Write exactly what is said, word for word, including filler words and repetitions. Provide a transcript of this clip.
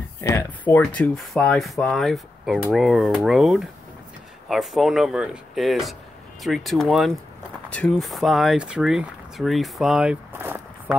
At four two five five Aurora Road. Our phone number is three two one, two five three, three five five.